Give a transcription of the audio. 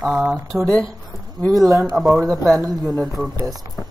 Today we will learn about the panel unit root test.